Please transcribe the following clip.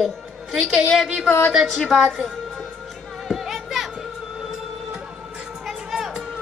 ठीक है, ये भी बहुत अच्छी बात है।